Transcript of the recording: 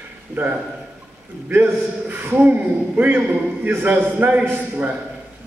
Да. Без шуму, пылу и зазнайства.